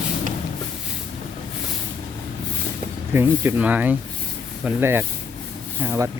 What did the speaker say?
ถึงจุดหมาย วันแรก วัด